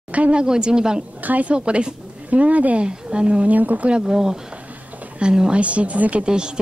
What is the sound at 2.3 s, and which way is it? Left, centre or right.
Speech, right.